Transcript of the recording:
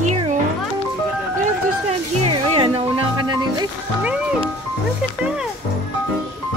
Here, oh. You have to stand here. Oh, yan. Nauna ka na nila. Ay, hey! Look at that!